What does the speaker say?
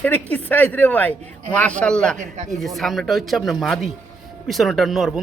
এটা কি সাইজ রে ভাই, মাশাআল্লাহ। এই যে সামনেটা হচ্ছে আপনার মাদি, পিছনেটা নর।